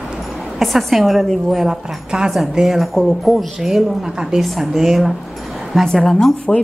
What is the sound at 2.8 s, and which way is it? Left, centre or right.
A woman's voice, centre.